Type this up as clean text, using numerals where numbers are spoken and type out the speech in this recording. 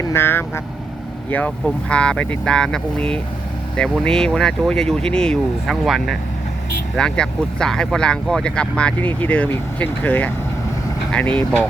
น้ำครับ เดี๋ยวผมพาไปติดตามนะพรุ่งนี้ แต่วันนี้หัวหน้าโจจะอยู่ที่นี่อยู่ทั้งวันนะ หลังจากขุดสระให้ฝรั่งก็จะกลับมาที่นี่ที่เดิมอีกเช่นเคยฮะ อันนี้บอก